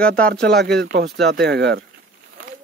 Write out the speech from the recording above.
लगातार चला के पहुंच जाते हैं घर।